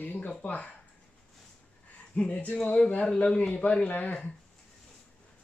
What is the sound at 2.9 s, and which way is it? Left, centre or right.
Speech, left.